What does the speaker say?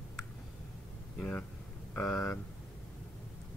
You know.